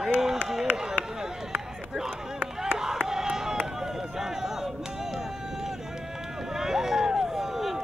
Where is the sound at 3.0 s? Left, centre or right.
Centre.